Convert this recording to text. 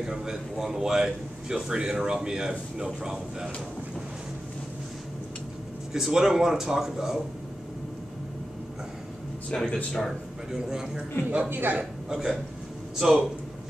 Of it along the way, feel free to interrupt me. I have no problem with that at all. Okay, so what I want to talk about. It's not a good start. Am I doing it wrong here? Oh, You got it. Okay. So